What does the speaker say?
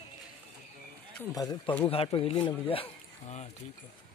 प्रभु घाट पर गेली ना भैया। हाँ ठीक है।